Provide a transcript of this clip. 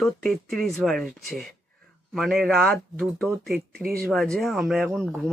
2:33 বাজছে, মানে রাত 2:33 বাজে। আমরা এখন ঘুম।